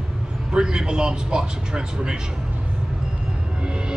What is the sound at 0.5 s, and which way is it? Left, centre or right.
A man's voice, centre.